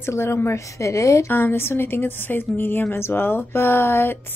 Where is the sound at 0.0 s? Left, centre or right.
Left.